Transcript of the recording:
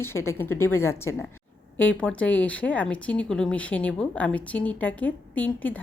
সেটা কিন্তু ডেবে যাচ্ছে না। এই পর্যায়ে এসে আমি চিনিগুলো মিশিয়ে নেব। আমি চিনিটাকে তিনটি